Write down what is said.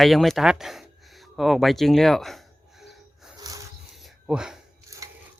ยังไม่ตัด พอออกใบจริงแล้ว โอ้